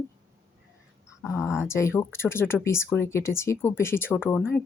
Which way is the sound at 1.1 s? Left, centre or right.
Centre.